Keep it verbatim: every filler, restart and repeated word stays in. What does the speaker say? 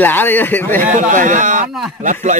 Lá đây, lắp loại.